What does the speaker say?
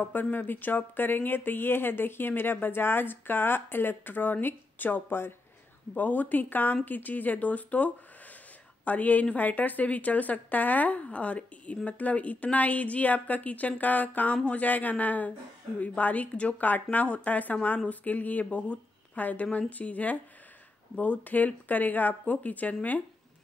Chopper में अभी chop करेंगे। तो ये है देखिए मेरा बजाज का इलेक्ट्रॉनिक चॉपर, बहुत ही काम की चीज़ है दोस्तों। और ये इन्वर्टर से भी चल सकता है और मतलब इतना इजी आपका किचन का काम हो जाएगा ना, बारीक जो काटना होता है सामान उसके लिए बहुत फ़ायदेमंद चीज़ है, बहुत हेल्प करेगा आपको किचन में।